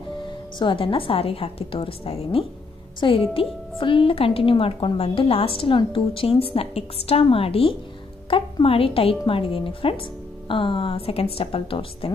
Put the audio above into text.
So ಅದನ್ನು ಸ್ಯಾರಿಗೆ ಹಾಕಿ ತೋರಿಸ್ತಾ ಇದ್ದೀನಿ. ಸೊ ಈ ರೀತಿ ಫುಲ್ ಕಂಟಿನ್ಯೂ ಮಾಡ್ಕೊಂಡು ಬಂದು ಲಾಸ್ಟಲ್ಲಿ ಒಂದು 2 ಚೈನ್ಸ್ನ ಎಕ್ಸ್ಟ್ರಾ ಮಾಡಿ ಕಟ್ ಮಾಡಿ ಟೈಟ್ ಮಾಡಿದ್ದೀನಿ ಫ್ರೆಂಡ್ಸ್. ಸೆಕೆಂಡ್ ಸ್ಟೆಪ್ಪಲ್ಲಿ ತೋರಿಸ್ತೀನಿ.